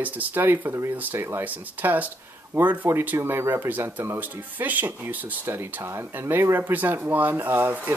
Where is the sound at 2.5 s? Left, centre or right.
Right.